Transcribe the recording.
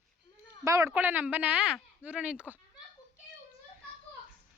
ಬಾ, ಹೊಡ್ಕೊಳ್ಳೋಣ ಅಂಬನ, ದೂರ ನಿಂತ್ಕೊ.